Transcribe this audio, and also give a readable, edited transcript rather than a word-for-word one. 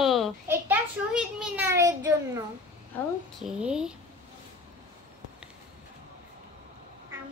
এটা শহীদ মিনারের জন্য। ওকে।